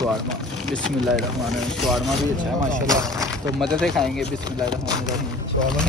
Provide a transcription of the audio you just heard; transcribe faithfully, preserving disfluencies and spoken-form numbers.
Shawarma, बिस्मिल्लाहिर्रहमानिर्रहीम। Shawarma भी अच्छा है माशाअल्लाह, तो मज़े से खाएंगे। बिस्मिल्लाहिर्रहमानिर्रहीम। शवारमा।